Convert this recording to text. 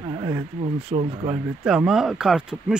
Evet, bunu soldu kaybetti ama kar tutmuş.